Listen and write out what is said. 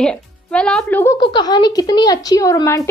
है। वेल, आप लोगों को कहानी कितनी अच्छी और रोमांटिक।